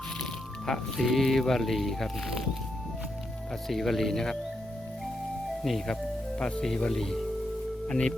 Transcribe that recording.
พระศรีวลีครับ พระศรีวลีนะครับ นี่ครับพระศรีวลี อันนี้